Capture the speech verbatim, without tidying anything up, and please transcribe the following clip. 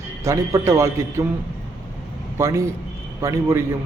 தனிப்பட்ட வாழ்க்கைக்கும் பணி பணிபுரியும்.